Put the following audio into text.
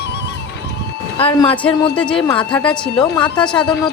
আর মাছের মধ্যে যে মাথাটা ছিল, মাথা সাধারণত।